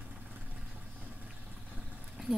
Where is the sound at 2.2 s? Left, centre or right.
Centre.